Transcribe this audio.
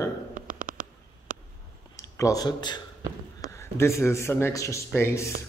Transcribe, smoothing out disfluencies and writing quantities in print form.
Closet. This is an extra space.